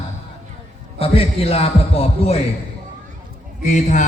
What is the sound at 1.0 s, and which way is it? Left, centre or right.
A man's voice, left.